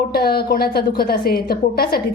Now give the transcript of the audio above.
पोट कोणाचा दुखत असेल तर पोटासाठी.